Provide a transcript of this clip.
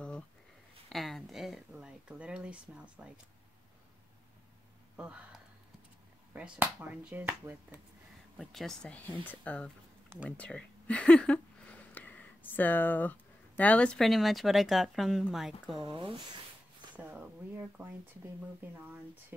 And it like literally smells like, oh, fresh oranges with just a hint of winter. So that was pretty much what I got from Michael's. So we are going to be moving on to